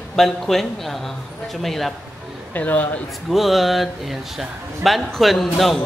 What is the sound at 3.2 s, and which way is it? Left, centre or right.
Speech, centre.